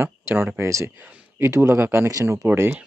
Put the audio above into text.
Janabole pai ase. Etu laga connection upor te.